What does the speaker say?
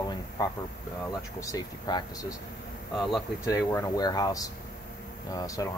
Proper electrical safety practices. Luckily today we're in a warehouse, so I don't